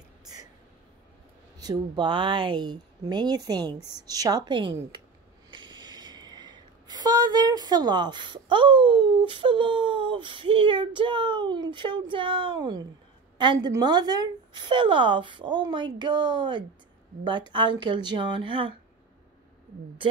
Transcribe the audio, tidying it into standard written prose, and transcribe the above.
To buy many things, shopping. Father fell off. Oh, fell off here, down, fell down. And mother fell off. Oh my God. But Uncle John, huh?